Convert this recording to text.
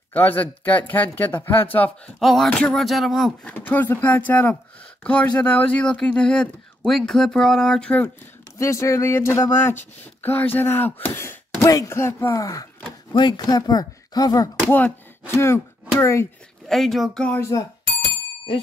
Garza can't get the pants off. Oh, Archer runs at him. Oh, throws the pants at him. Garza now, is he looking to hit Wing Clipper on R-Truth this early into the match? Garza now. Wing Clipper. Wing Clipper. Cover. 1, 2, 3. Angel Garza is